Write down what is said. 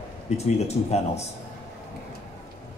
Between the two panels.